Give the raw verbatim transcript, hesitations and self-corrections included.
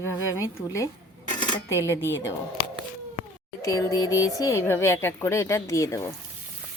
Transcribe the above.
এইভাবে আমি তুলে এটা তেলে দিয়ে দেবো। তেল দিয়ে দিয়েছি, এইভাবে এক এক করে এটা দিয়ে দেবো।